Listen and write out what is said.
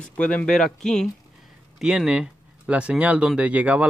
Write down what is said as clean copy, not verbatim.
Pueden ver aquí, tiene la señal donde llegaba.